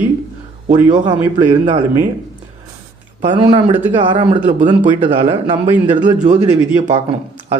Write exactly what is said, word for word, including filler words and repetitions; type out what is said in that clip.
ஒரு யோகா அமைப்பில் இருந்தாலுமே பதினொன்றாம் இடத்துக்கு ஆறாம் இடத்துல புதன் போயிட்டதால் நம்ம இந்த இடத்துல ஜோதிட விதியை பார்க்கணும்.